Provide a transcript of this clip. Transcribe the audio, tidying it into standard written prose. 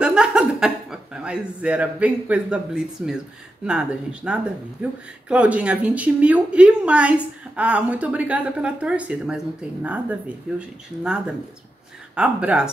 Nada. Mas era bem coisa da Blitz mesmo. Nada, gente, nada a ver, viu? Claudinha, 20 mil e mais. Ah, muito obrigada pela torcida, mas não tem nada a ver, viu, gente? Nada mesmo. Abraço.